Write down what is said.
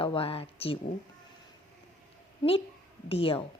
วาจิ๋ว นิดเดียว